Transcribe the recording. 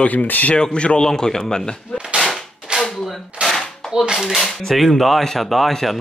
Bakayım, şişe yokmuş, rolon koyuyorum ben de. Sevgilim daha aşağı, daha aşağı.